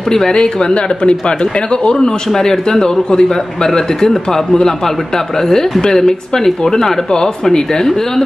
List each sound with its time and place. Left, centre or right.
0.1 s speech: left
2.2 s speech: centre